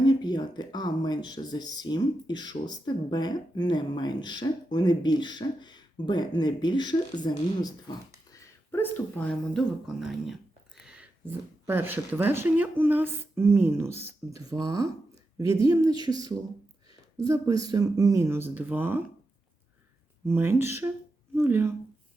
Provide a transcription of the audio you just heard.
П'яте: А менше за 7 і шосте: Б не менше, ой, не більше, Б не більше за мінус 2. Приступаємо до виконання. Перше твердження у нас мінус 2 від'ємне число. Записуємо мінус 2 менше нуля.